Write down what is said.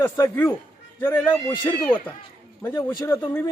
आसता व्यू जर येयल्यार उशीर वता, म्हणजे उशीर वता. तुमी.